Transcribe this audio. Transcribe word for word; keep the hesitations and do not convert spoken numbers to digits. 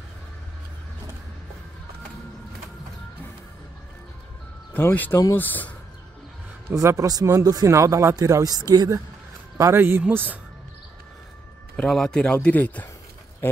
Então estamos nos aproximando do final da lateral esquerda para irmos para a lateral direita.